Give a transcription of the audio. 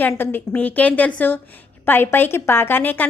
అంటుంది, మీకేం తెలుసు, పై పైకి బాగానే.